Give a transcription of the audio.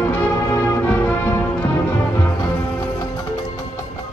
(no speech)